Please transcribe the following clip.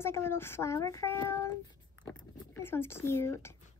Like a little flower crown. This one's cute.